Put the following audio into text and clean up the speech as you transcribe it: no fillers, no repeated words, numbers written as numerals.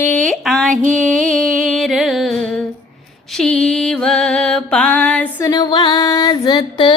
आहेर, शिव पासून वाजत.